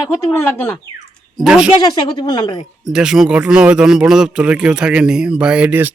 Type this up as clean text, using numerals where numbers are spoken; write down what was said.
ক্ষতিপূরণ লাগতো না, বহুত গ্যাস আছে ক্ষতিপূরণ আমরা। যে সময় ঘটনা হয় তখন বন দপ্তরে কেউ থাকেনি বা এডিএস।